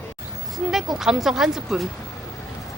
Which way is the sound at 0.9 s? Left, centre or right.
Centre.